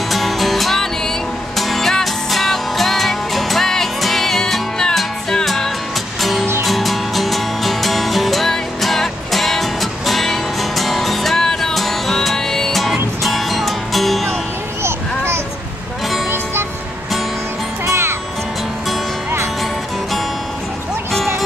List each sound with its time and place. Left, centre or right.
0.1 s music: centre
14.8 s a sound: right
17.8 s music: right